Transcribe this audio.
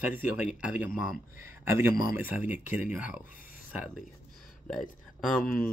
Fantasy of having a mom. Having a mom is having a kid in your house, sadly, right?